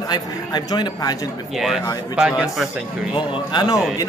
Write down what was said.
I've joined a pageant before. Which was, Pageant for Century. Oo, ano,